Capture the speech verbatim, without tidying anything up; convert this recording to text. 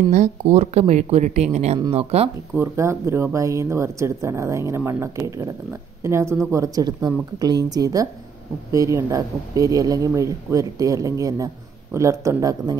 ഇന്ന് കൂർക്ക മെഴുക്കുരുട്ടി എങ്ങനെയാണെന്ന് നോക്കാം. ഈ കൂർക്ക ഗ്രോ ബാഗിൽ നിന്ന് പറിച്ചെടുത്താണ്, അതാ ഇങ്ങനെ മണ്ണൊക്കെ ആയിട്ട് കിടക്കുന്നത്. ഇതിനകത്തുനിന്ന് കുറച്ചെടുത്ത് നമുക്ക് ക്ലീൻ ചെയ്ത് ഉപ്പേരി ഉണ്ടാക്കും. ഉപ്പേരി അല്ലെങ്കിൽ മെഴുക്കുരുട്ടി അല്ലെങ്കിൽ എന്നാ ഉലർത്തുണ്ടാക്കുന്ന.